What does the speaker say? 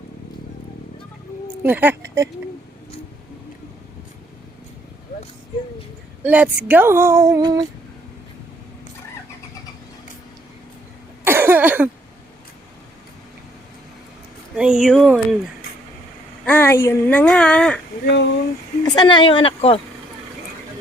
Let's go home. Ayun. Ayun na nga. Asan na yung anak ko?